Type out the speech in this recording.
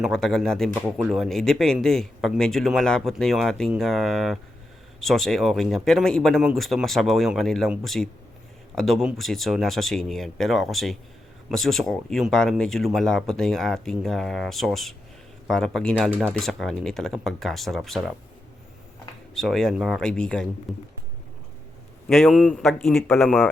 Katagal natin pakukuluan, eh depende. Pag medyo lumalapot na yung ating sauce, eh okay na. Pero may iba naman gusto masabaw yung kanilang pusit, adobong pusit, so nasa sa inyo yan. Pero ako kasi, mas gusto ko yung parang medyo lumalapot na yung ating sauce para pag hinalo natin sa kanin, eh talagang pagkasarap-sarap. So ayan mga kaibigan. Ngayong tag-init pala mga